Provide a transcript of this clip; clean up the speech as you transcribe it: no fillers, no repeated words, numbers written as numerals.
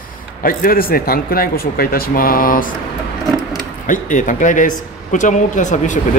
はい、ではですね、タンク内ご紹介いたします。はい、タンク内です。こちらも大きな錆色で。